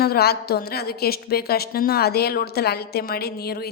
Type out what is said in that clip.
ಏನಾದರೂ ಆಗ್ತು ಅಂದರೆ ಅದಕ್ಕೆ ಎಷ್ಟು ಬೇಕೋ ಅಷ್ಟನ್ನು ಅದೇ ಲೋಟದಲ್ಲಿ ಅಳತೆ ಮಾಡಿ ನೀರು.